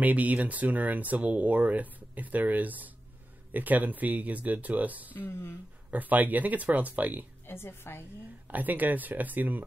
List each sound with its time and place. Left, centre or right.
0.0 s speech: right
5.1 s speech: left
5.9 s speech: right
7.4 s speech: left
8.5 s speech: right